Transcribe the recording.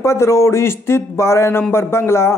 पद रोड स्थित 12 नंबर बंगला।